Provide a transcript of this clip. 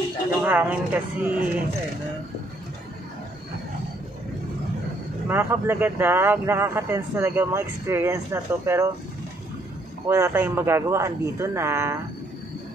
Yung hangin kasi. Mga kablagadag, nakaka-tense talaga mga experience na to. Pero wala tayong magagawa, andito na.